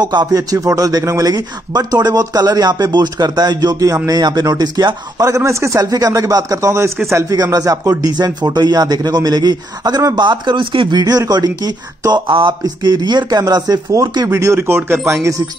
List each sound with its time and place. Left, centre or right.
0.0 s speech: right
0.3 s speech: right
4.2 s speech: right
5.2 s speech: right
7.3 s speech: right
8.0 s speech: right
12.1 s speech: right
12.6 s speech: right
14.2 s speech: right